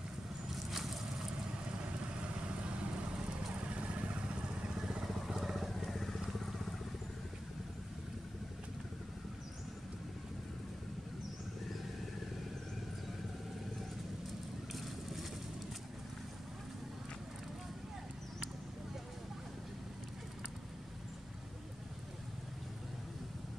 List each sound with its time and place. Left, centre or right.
0.5 s vehicle: centre
1.6 s vehicle: right
4.7 s vehicle: centre
14.7 s vehicle: centre